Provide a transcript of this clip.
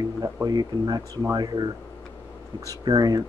That way you can maximize your experience.